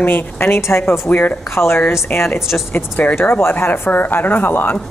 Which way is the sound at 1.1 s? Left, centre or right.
Left.